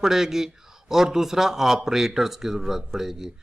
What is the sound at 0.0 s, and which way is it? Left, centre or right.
Speech, centre.